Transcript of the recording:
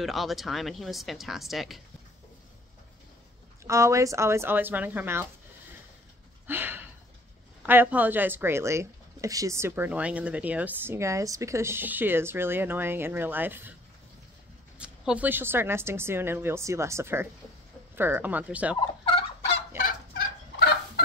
All the time, and he was fantastic. Always, always, always running her mouth. I apologize greatly if she's super annoying in the videos, you guys, because she is really annoying in real life. Hopefully she'll start nesting soon and we'll see less of her for a month or so. Yeah.